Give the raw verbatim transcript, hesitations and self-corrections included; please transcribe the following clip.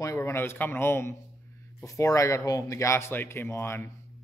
Point where when I was coming home, before I got home, the gas light came on.